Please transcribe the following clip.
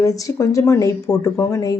வச்சு கொஞ்சமாக நெய் போட்டுக்கோங்க. நெய்.